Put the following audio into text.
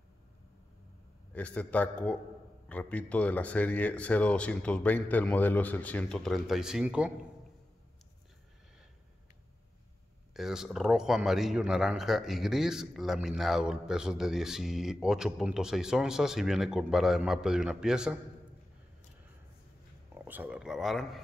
Este taco, repito, de la serie 0220, el modelo es el 135. Es rojo, amarillo, naranja y gris, laminado. El peso es de 18.6 onzas y viene con vara de maple de una pieza. Vamos a ver la vara.